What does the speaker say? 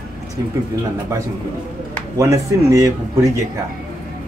A cikin fim ɗin nan na Bashin Kuɗi, wani scene ne ya fi burge ka?